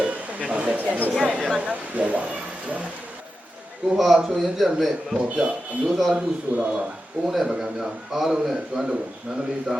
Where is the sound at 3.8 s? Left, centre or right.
Right.